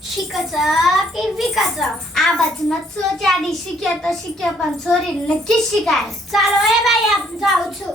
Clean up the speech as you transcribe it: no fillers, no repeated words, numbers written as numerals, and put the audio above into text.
शिकच की विकच? आबाच मत सोच, आधी शिक्य तो शिक्य, पण छोरी नक्कीच शिकाय। चालो ए बाई, आपण जाऊ छु।